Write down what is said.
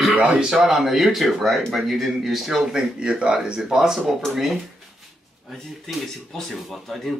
Well, you saw it on the YouTube, right? But you didn't, you still think, you thought, is it possible for me? I didn't think it's impossible, but I didn't.